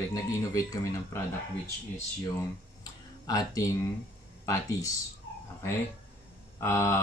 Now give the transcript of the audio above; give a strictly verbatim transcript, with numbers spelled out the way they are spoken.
Nag-innovate kami ng product which is yung ating patties. Okay? Uh,